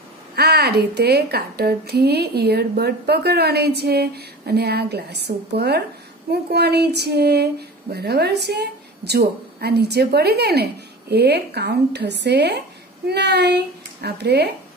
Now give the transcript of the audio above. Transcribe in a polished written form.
આ રીતે કાતરથી ઇયરબડ પકડવાની છે અને આ ગ્લાસ ઉપર મૂકવાની છે, બરાબર છે? જુઓ, આ નીચે પડી ગઈ ને, એ કાઉન્ટ થશે નહીં. આપણે.